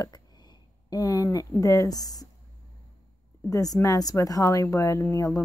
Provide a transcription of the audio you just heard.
In this mess with Hollywood and the